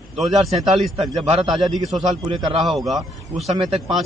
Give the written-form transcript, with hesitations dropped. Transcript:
2047 तक जब भारत आज़ादी के 100 साल पूरे कर रहा होगा, उस समय तक 5